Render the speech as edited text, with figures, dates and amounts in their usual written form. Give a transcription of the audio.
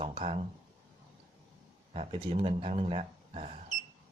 2 ครั้ง นะเป็นสีน้ำเงินครั้งหนึ่งแล้ว